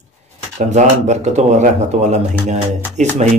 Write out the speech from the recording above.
रमज़ान बरकतों और रहमतों वाला महीना है। इस महीने।